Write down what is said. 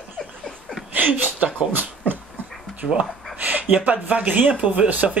Je comme ça. Tu vois? Il n'y a pas de vague, rien pour surfer.